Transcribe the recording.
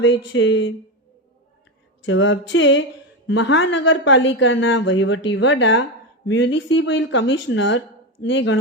આવે છે? જવાબ છે, મહાનગરપાલિકાના વહીવટી વડા, મ્યુનિસિપલ કમિશનરને.